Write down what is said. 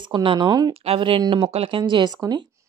తీసుకున్నాను. అవి 2 ముక్కల కింద చేసుకుని.